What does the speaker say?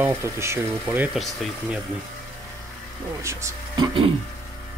Тут еще эвапоратор стоит медный. Ну, вот сейчас.